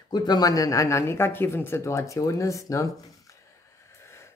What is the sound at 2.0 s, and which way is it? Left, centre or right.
Speech, left.